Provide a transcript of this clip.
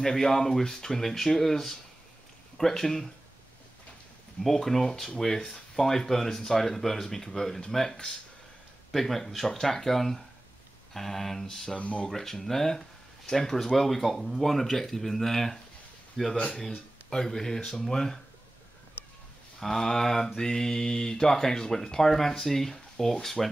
Heavy armor with twin link shooters. Gretchen. Morkanaut with 5 burners inside it, and the burners have been converted into mechs. Big mech with a shock attack gun, and some more Gretchen there. It's Emperor as well. We've got one objective in there. The other is over here somewhere. The Dark Angels went with Pyromancy. Orcs went